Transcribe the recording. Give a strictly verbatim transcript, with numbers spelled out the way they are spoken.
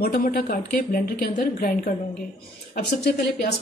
मोटा मोटा काट के ब्लेंडर के अंदर ग्राइंड कर लूँगी। अब सबसे पहले प्याज।